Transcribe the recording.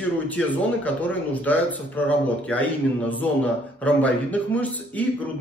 Те зоны, которые нуждаются в проработке, а именно зона ромбовидных мышц и грудных.